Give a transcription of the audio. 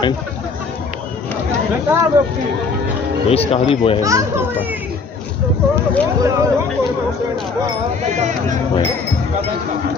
Vendo? Dois carros de boi aí, né? Olha.